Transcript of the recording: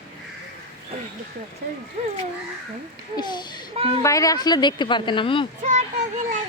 দেখতে পাচ্ছেন? বাইরে আসলে দেখতে পারতেন আম্মু। ছোট।